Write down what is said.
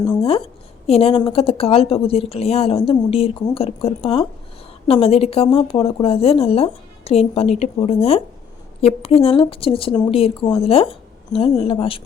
பண்ணுங்க. ஏன்னா நமக்கு அந்த கால் பகுதி இருக்கு இல்லையா, அதில் வந்து முடி இருக்கும் கருப்பு கருப்பாக. நம்ம அதை எடுக்காமல் போடக்கூடாது. நல்லா க்ளீன் பண்ணிவிட்டு போடுங்க. எப்படி இருந்தாலும் சின்ன சின்ன முடி இருக்கும் அதில். அதனால் நல்லா வாஷ்.